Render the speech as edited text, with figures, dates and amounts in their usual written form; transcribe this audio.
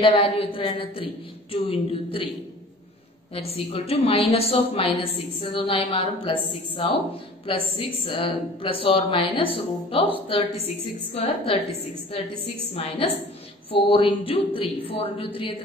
Value എത്രയാണ്? 3. 2 into 3, that's equal to minus of minus 6 അതൊന്നായി മാറും, plus 6 ആവും. Plus 6 plus or minus root of 36, 6 square 36, 36 minus 4 into 3, 4 into 3 എത്ര?